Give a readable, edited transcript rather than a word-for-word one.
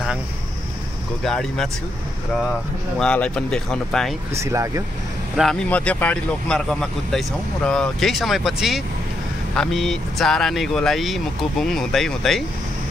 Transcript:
झाङको गाडीमा छु र उहाँलाई पनि देखाउन पाएँ, खुसी लाग्यो। र हामी मध्य पहाडी लोकमार्गमा कुद्दैछौँ र केही समयपछि हामी चाराने गोलाई मुकुबुङ हुँदै हुँदै।